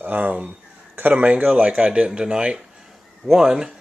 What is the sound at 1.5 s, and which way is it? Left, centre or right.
Speech, centre.